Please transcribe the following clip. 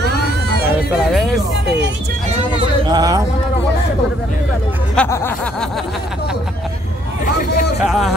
Otra vez. Ajá. Ajá.